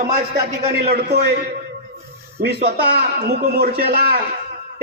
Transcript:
समाज त्या ठिकाणी लढतोय. मी स्वतः मूक मोर्चाला.